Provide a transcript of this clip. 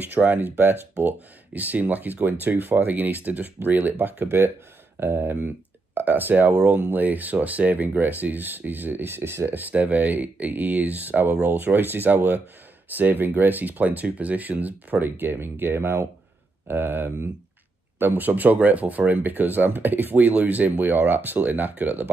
He's trying his best, but it seemed like he's going too far. I think he needs to just reel it back a bit. I say our only sort of saving grace is Esteve. He is our Rolls Royce. He's our saving grace. He's playing two positions, pretty game in, game out. And so I'm so grateful for him because if we lose him, we are absolutely knackered at the back.